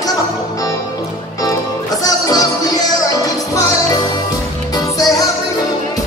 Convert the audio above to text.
Come on. I said, the air and keep smiling. Stay happy.